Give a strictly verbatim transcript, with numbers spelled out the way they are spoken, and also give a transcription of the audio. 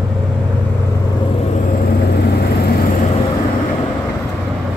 (no speech)